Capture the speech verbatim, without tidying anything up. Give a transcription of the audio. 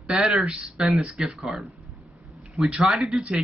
Better spend this gift card. We tried to do